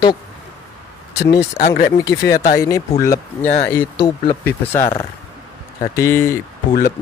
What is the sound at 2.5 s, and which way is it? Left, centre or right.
Speech, centre.